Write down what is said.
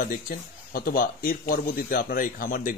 দেখছেন, অথবা এর পরবর্তীতে আপনারা এই খামার দেখবেন।